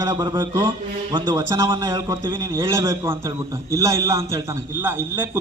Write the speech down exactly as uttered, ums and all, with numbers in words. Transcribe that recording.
ಬರಬೇಕು, ಒಂದು ವಚನವನ್ನ ಹೇಳ್ಕೊಡ್ತೀವಿ, ನೀನು ಹೇಳಲೇಬೇಕು ಅಂತ ಹೇಳ್ಬಿಟ್ಟು. ಇಲ್ಲ ಇಲ್ಲ ಅಂತ ಹೇಳ್ತಾನೆ. ಇಲ್ಲ, ಇಲ್ಲೇ.